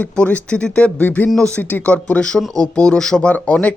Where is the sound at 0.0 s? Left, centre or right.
Left.